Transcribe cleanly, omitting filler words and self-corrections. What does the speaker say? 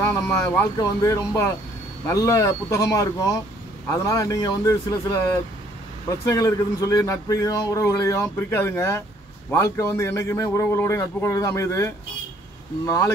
நம்ம வாழ்க்கை வந்து ரொம்ப நல்ல புத்தகமாக இருக்கும். அதனால் நீங்கள் வந்து சில சில பிரச்சனைகள் இருக்குதுன்னு சொல்லி நட்பையும் உறவுகளையும் பிரிக்காதுங்க. வாழ்க்கை வந்து என்றைக்குமே உறவுகளோட நட்புகளோடு தான் அமையுது. நாளைக்கு.